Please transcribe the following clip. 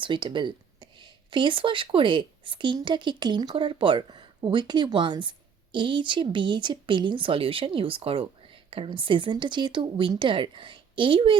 Suitable. Face wash করে স্কিনটাকে clean করার পর weekly once AHA BHA peeling solution use করো, কারণ সিজনটা যেহেতু উইন্টার, এই।